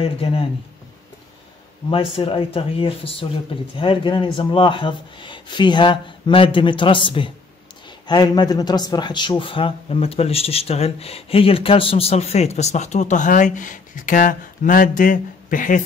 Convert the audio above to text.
القناني وما يصير اي تغيير في ال solubility. هاي القناني إذا ملاحظ فيها مادة مترسبة، هاي المادة المترسبة راح تشوفها لما تبلش تشتغل، هي ال calcium sulfate، بس محطوطة هاي كمادة بحيث.